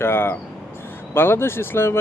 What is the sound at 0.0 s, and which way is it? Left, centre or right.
Speech, left.